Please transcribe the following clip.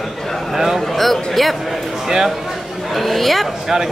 No. Oh, yep. Yeah. Yep. Gotta.